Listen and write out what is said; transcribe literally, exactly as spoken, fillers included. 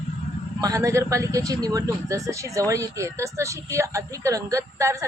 महानगरपालिकेची निवडणूक जसजशी जवळ येते तसतशी ती अधिक रंगतदार झाली.